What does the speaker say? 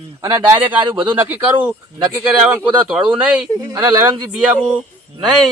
અને ડાયરેક્ટ આર્યું બધું નક્કી કરું, નક્કી કરી આવવાનું, કોઈ તોડવું નહીં અને લવંગજી બિયાબુ નહીં.